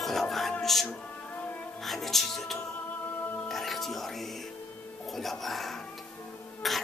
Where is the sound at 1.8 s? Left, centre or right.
Centre.